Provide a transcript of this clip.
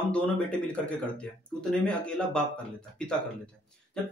हम दोनों बेटे मिलकर के करते हैं, उतने में अकेला बाप कर लेता है, पिता कर लेता है। जब।